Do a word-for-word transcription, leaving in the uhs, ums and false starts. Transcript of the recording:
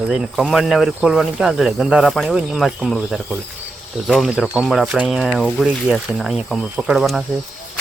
જઈને કમળને વળી ખોલવાની ક્યાં જડે? ગંધારા પાણી હોય ને એમાં જ કમળ વધારે ખોલે. તો જો મિત્રો, કમળ આપણે અહીંયા ઉગડી ગયા છે ને અહીંયા કમળ પકડવાના છે.